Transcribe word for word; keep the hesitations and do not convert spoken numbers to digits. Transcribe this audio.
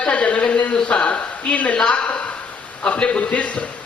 जनगणनेनुसार तीन लाख आपले बुद्धिस्ट.